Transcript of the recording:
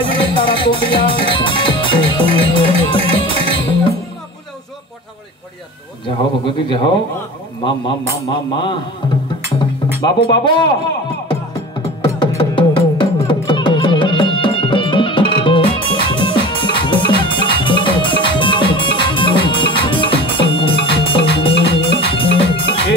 તારા તોડિયા. જાઓ ભગવતી જાઓ. મા મા મા મા મા બાપુ બાપુ.